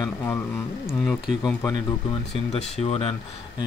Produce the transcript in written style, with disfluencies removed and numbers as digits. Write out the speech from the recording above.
All key company documents in the sure and.